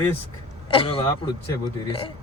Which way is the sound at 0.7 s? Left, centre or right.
Centre.